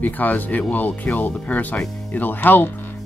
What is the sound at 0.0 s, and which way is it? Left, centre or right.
Speech, left.